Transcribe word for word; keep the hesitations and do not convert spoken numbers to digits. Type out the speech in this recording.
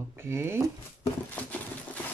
Okay.